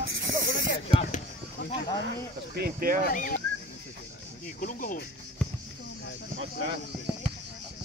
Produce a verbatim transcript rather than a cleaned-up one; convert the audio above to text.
Spinte, eh. Nico, lungo corto.